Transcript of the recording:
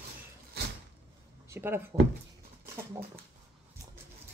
J'ai pas la foi. Clairement pas.